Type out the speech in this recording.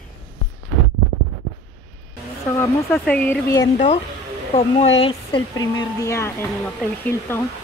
Vamos a seguir viendo cómo es el primer día en el Hotel Hilton.